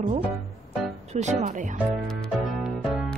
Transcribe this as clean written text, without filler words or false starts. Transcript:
조심하래요.